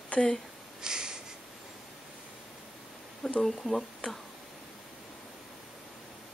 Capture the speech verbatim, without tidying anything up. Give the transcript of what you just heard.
같아. 너무 고맙다.